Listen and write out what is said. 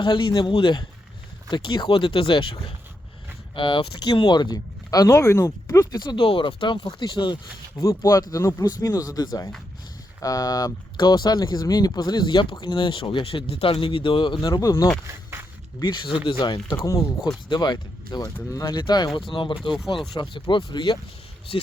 Взагалі не буде таких ОДТЗшок в такій морді. А нові, ну, плюс 500 доларів, там фактично ви платите, ну, плюс-мінус за дизайн. Колосальних изменений по залізу я поки не знайшов. Я ще детальне відео не робив, але більше за дизайн. Такому, хлопці, давайте, давайте. Налітаємо, от номер телефону в шапці профілю є. Всі.